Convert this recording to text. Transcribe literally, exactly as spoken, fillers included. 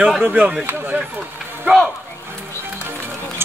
Nieobrobiony. Go!